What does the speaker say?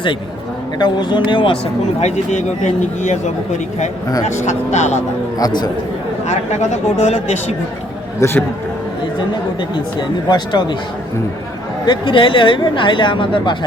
যাইবে। এটা ওজনেও আছে। কোন ভাই যদি এগোটা নিয়ে গিয়ে জব করি খায়, তার স্বাদটা আলাদা। আর একটা কথা, গোটা হলো দেশি ভুট্টি। দেশি ভুট্টা। এই জন্য গোটা কিনছি আমি, বয়সটাও বেশি। বিক্রি হইলে হইবে, না হইলে আমাদের বাসায়।